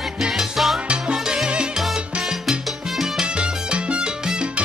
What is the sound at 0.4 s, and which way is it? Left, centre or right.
Salsa music, centre.